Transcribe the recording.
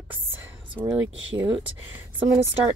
It's really cute. So I'm going to start.